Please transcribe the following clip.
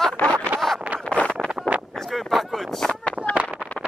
He's going backwards.